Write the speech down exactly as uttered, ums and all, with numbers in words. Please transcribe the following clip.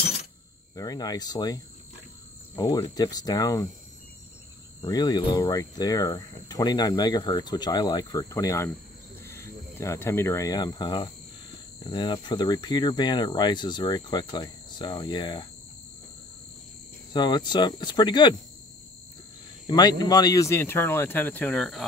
very nicely. Oh, it dips down really low right there. twenty-nine megahertz, which I like for twenty-nine, uh, ten meter A M. Huh? And then up for the repeater band, it rises very quickly. So yeah. So it's uh, it's pretty good. You might want to use the internal antenna tuner. Uh,